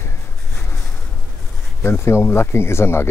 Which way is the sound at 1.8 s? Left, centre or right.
Left.